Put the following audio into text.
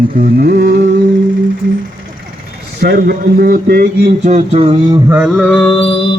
సర్వము తెగించుచు ఇహలో.